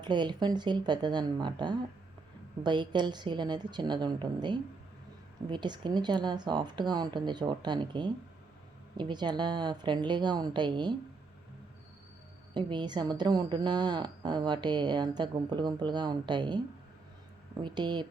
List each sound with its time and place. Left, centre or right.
0.0 s a woman's voice: centre
12.5 s a woman's voice: centre
17.6 s a woman's voice: centre